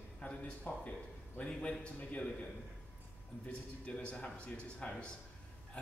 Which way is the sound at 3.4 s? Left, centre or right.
Left.